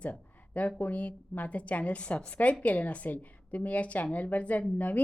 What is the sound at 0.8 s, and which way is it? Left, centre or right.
A woman's voice, left.